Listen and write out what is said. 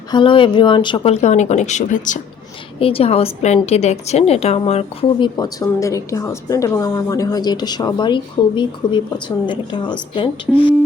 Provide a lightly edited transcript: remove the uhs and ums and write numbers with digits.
Hello everyone, সকলকে অনেক অনেক শুভেচ্ছা। এই যে হাউস প্ল্যান্টটি দেখছেন, এটা আমার খুবই পছন্দের একটি হাউস প্ল্যান্ট এবং আমার মনে হয় যে এটা সবারই খুবই খুবই পছন্দের একটা হাউস প্ল্যান্ট।